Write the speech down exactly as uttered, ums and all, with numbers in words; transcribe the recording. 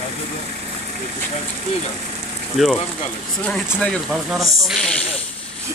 Dışarı çıkmayacağım. Yok. Suyun içine gir. Balıklar.